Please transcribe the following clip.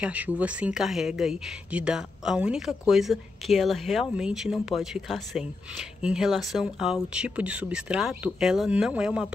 Que a chuva se encarrega aí de dar a única coisa que ela realmente não pode ficar sem. Em relação ao tipo de substrato, ela não é uma